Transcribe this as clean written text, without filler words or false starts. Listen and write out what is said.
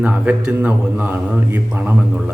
അകറ്റുന്ന ഒന്നാണ് ഈ പണമെന്നുള്ളത്.